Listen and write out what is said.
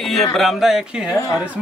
ये बरामदा एक ही है और इसमें।